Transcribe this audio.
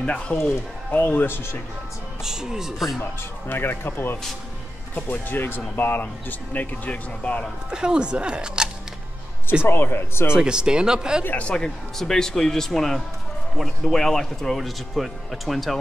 That whole, all of this is shaky heads. Jesus. Pretty much. And I got a couple of jigs on the bottom, just naked jigs on the bottom. What the hell is that? It's a crawler head. So it's like a stand-up head? Yeah, it's like a, so basically you just want to, the way I like to throw it is just put a twin tail.